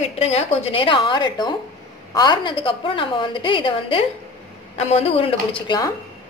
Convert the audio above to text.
விட்டுருங்க, கொஞ்சம் நேரம் ஆறட்டும். ஆறுனதுக்கப்புறம் நம்ம வந்துட்டு இதை வந்து நம்ம வந்து உருண்டை பிடிச்சிக்கலாம்.